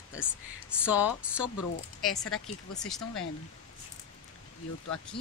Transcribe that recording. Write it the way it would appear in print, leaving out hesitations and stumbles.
Só sobrou essa daqui que vocês estão vendo. E eu tô aqui.